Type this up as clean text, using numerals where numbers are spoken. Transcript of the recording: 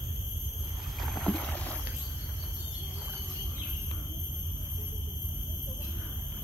(no speech)